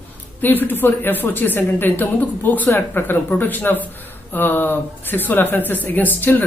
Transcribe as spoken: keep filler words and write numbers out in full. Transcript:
Three fifty four F వచ్చేసి ఏంటంటే ఇంతకుముందు పోక్సో యాక్ట్ ప్రకారం protection of sexual offences against children.